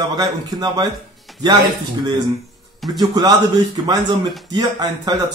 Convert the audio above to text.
Sklaverei und Kinderarbeit? Ja, richtig gelesen. Mit Jokolade will ich gemeinsam mit dir einen Teil dazu